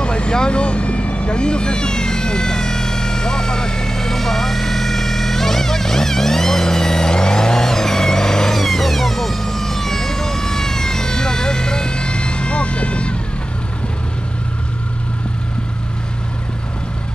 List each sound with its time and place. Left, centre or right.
0.0 s vehicle: left
8.5 s vehicle: centre; by 13.1 s left